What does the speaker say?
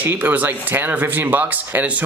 Cheap. It was like 10 or 15 bucks, and it's